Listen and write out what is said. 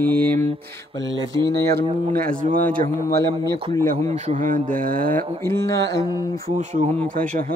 والذين يرمون أزواجهم ولم يكن لهم شهداء إلا أنفسهم.